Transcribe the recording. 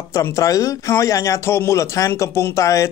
ត្រឹមត្រូវ ហើយអាជ្ញាធរមូលដ្ឋានកំពុងតែ